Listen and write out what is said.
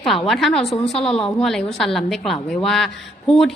กล่าวว่าท่านรอซูลศ็อลลัลลอฮุอะลัยฮิวะซัลลัมได้กล่าวไว้ว่าผู้